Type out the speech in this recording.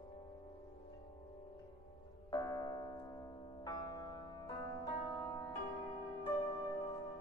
(no speech)